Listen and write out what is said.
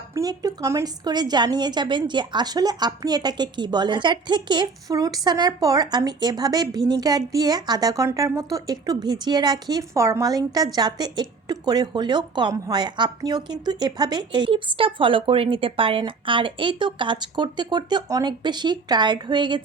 আপনি একটু কমেন্টস করে জানিয়ে যাবেন যে আসলে আপনি এটাকে কি বলেন। বাজার থেকে ফ্রুটস আনার পর আমি এভাবে ভিনিগার দিয়ে আধা ঘন্টার মতো একটু ভিজিয়ে রাখি, ফরমালিনটা যাতে একটু করে হলেও কম হয়। আপনিও কিন্তু এভাবে এই টিপসটা ফলো করে নিতে পারেন। আর এই তো কাজ করতে করতে অনেক বেশি টায়ার্ড হয়ে গেছি।